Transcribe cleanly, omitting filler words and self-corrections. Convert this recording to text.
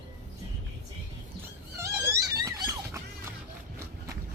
(no speech)